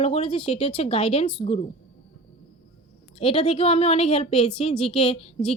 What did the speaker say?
করেছি, সেটি হচ্ছে গাইডেন্স গুরু। এটা থেকেও আমি অনেক হেল্প পেয়েছি জিকে।